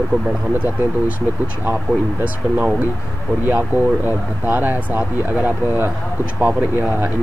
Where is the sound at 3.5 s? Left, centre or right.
Right.